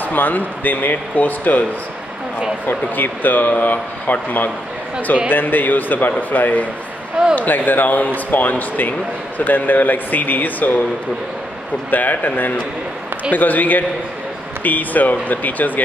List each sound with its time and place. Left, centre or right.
0.0 s speech: left
2.6 s speech: left
11.9 s speech: left